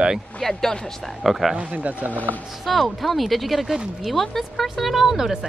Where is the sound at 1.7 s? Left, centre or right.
Right.